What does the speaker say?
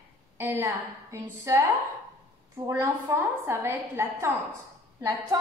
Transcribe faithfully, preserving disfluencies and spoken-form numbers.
Elle a une sœur. Pour l'enfant, ça va être la tante. La tante.